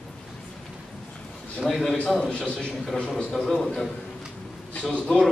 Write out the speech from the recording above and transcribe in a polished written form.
Зинаида Александровна сейчас очень хорошо рассказала, как все здорово.